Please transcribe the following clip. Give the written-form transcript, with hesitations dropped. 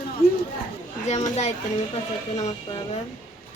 যে আমার দায়িত্ব নেবে, পাঁচ ওয়াক্ত নামাজ পড়াবে।